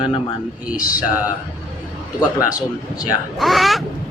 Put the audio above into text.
Naman is tugaklason siya.